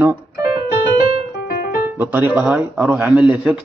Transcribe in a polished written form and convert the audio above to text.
بالطريقة هاي أروح اعمل له effect.